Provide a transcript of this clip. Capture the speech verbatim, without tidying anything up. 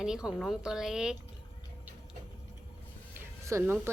อันนี้ของน้องตัวเล็ก ส่วนน้องตัว